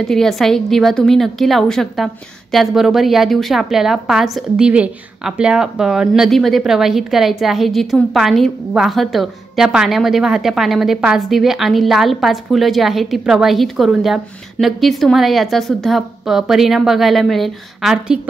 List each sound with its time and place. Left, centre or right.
0.0 s a woman's voice: centre